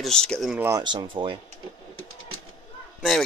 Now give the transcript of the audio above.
Just get them lights on for you. There we